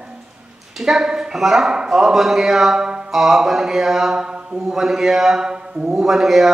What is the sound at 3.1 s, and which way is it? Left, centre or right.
A man's voice, centre.